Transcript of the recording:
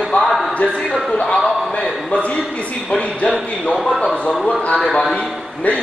बाद जज़ीरतुल अरब में मज़ीद किसी बड़ी जंग की नौबत और ज़रूरत आने वाली नहीं।